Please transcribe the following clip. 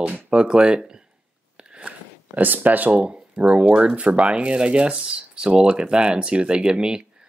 Booklet, a special reward for buying it, I guess. So we'll look at that and see what they give me.